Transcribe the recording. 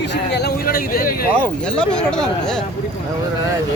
எல்லாம் உயிரோட இருக்குது. வாவ், எல்லாமே உயிரோட தான் இருக்கு.